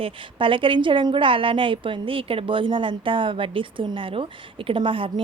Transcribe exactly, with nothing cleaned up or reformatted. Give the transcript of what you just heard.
పలకరించడం కూడా అలానే అయిపోయింది. ఇక్కడ భోజనాలు అంతా వడ్డిస్తున్నారు. ఇక్కడ మా హర్ని.